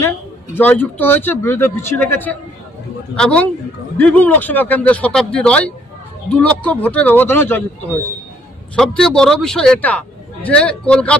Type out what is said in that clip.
জয়যুক্ত হয়েছে, বিরোধী পিছিয়ে রেখেছে এবং বীরভূম লোকসভা কেন্দ্রে শতাব্দী রয় 2 লক্ষ ভোটের ব্যবধানে জয়যুক্ত হয়েছে। সবথেকে বড় বিষয় এটা যে কলকাতা।